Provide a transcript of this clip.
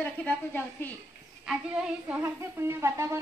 ରଖିବାକୁ ଯାଉଛି। ଆଜିର ଏହି ସୌହାର୍ଦ୍ଦ୍ୟପୂର୍ଣ୍ଣ ବାତାବରଣ।